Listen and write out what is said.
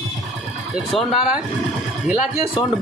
एक साउंड आ रहा है, ढीला किए साउंड।